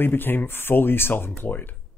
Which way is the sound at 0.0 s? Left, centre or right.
Left.